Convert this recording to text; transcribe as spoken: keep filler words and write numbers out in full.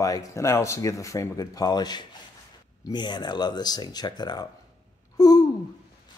Bike. Then I also give the frame a good polish. Man, I love this thing. Check that out. Woo!